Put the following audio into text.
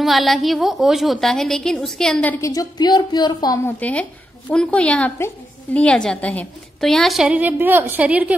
वाला ही वो ओज होता है, लेकिन उसके अंदर के जो pure pure form होते हैं उनको यहाँ पे लिया जाता है। तो यहाँ शरीर के।